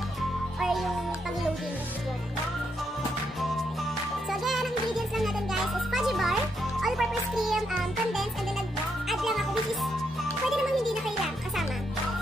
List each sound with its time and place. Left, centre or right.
0.6 s music: centre
4.3 s music: centre
6.8 s a child's voice: centre
9.1 s music: centre
10.5 s speech: centre